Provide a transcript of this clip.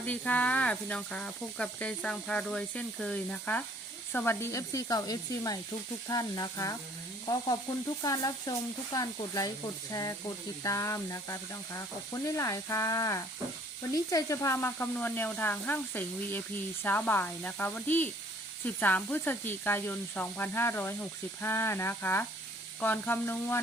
ดีค่ะ พี่น้องค่ะพบกับใจสังพารวยเช่นเคยนะคะ สวัสดี FC เก่า FC ใหม่ทุกทุกท่านนะคะ ขอขอบคุณทุกการรับชมทุกการกดไลค์กดแชร์กดติดตามนะคะพี่น้องคะขอบคุณที่หลายค่ะ วันนี้ใจจะพามาคำนวณแนวทางห้างเสง VIP เช้าบ่ายนะคะ วันที่ 13 พฤศจิกายน 2565 นะคะ ก่อนคำนวณ